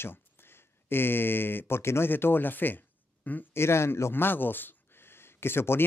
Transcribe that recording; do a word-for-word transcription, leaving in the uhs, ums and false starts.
Eh, porque no es de todos la fe. ¿Mm? Eran los magos que se oponían.